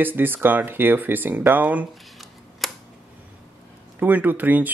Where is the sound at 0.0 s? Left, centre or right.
Right.